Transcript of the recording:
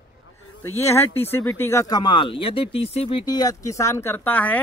तो ये है TCBT का कमाल। यदि TCBT किसान करता है।